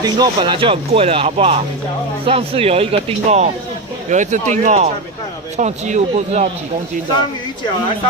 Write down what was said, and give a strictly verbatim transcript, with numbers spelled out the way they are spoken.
丁肉本来就很贵了，好不好？上次有一个丁肉，有一只丁肉创纪录，不知道几公斤的。章鱼脚来。